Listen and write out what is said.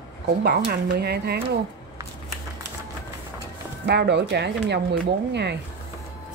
Cũng bảo hành 12 tháng luôn. Bao đổi trả trong vòng 14 ngày.